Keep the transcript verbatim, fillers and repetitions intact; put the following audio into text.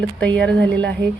तयार झालेलं आहे.